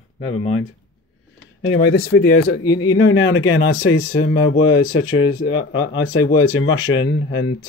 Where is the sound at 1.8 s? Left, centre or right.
Left.